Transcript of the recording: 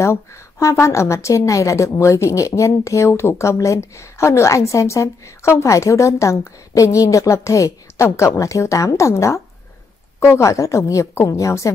Đâu, hoa văn ở mặt trên này là được 10 vị nghệ nhân thêu thủ công lên. Hơn nữa anh xem xem, không phải thêu đơn tầng, để nhìn được lập thể, tổng cộng là thêu 8 tầng đó. Cô gọi các đồng nghiệp cùng nhau xem.